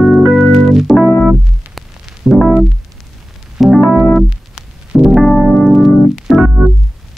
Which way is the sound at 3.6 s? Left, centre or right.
Centre.